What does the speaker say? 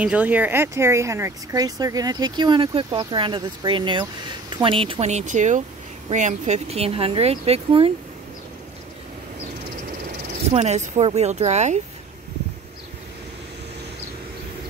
Angel here at Terry Henricks Chrysler, going to take you on a quick walk around of this brand new 2022 Ram 1500 Bighorn. This one is four-wheel drive.